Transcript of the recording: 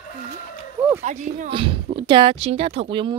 Cha chính ra thầu của.